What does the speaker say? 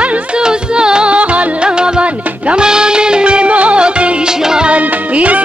על סוסו הלבן, כמה מלמות ישאל.